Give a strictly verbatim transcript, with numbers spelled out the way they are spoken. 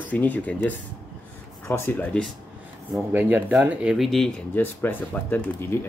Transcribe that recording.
Finish, you can just cross it like this. You know, when you're done every day, you can just press the button to delete.